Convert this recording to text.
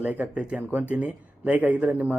Like ಆಗ್ತೈತಿ ಅನ್ಕೊಂತೀನಿ. Like ಆಗಿದ್ರೆ ನಿಮ್ಮ.